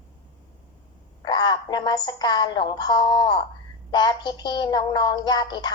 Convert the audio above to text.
กราบนมัสการหลวงพ่อ และพี่ๆน้องๆญาติธรรม